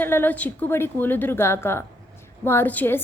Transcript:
చిక్కుబడి కూలుదురుగాక. వారు చేసిన.